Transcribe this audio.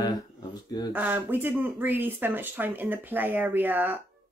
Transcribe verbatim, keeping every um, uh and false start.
That was good. Um, we didn't really spend much time in the play area.